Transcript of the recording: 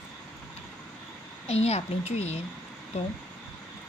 અહીંયા આપણે જોઈએ તો.